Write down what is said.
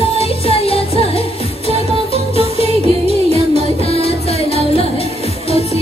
吹呀吹，在暴風中的雨，因為他在流淚。